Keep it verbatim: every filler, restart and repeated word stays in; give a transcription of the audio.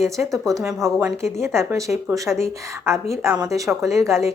দিয়েছে। তো প্রথমে ভগবানকে দিয়ে তারপরে সেই প্রসাদী আবির আমাদের সকলের গালে।